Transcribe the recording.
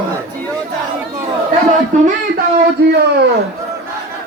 এবার তুমি দাও জিও।